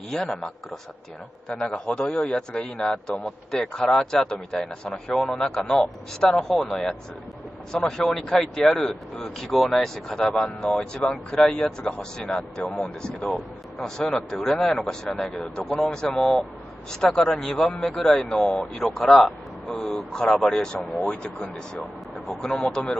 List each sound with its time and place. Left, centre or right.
0.2 s a man's voice: centre
21.0 s a man's voice: left